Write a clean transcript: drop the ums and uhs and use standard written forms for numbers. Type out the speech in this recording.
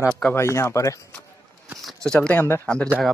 आपका भाई यहाँ पर है। तो चलते हैं अंदर, अंदर जाकर।